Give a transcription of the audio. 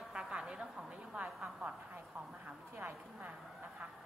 ประกาศในเรื่องของนโยบายความปลอดภัยของมหาวิทยาลัยขึ้นมานะคะ